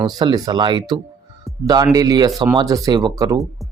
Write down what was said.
ಸಲ್ಲಿಸಲಾಯಿತು. ದಾಂಡೇಲಿಯ ಸಮಾಜ ಸೇವಕರು.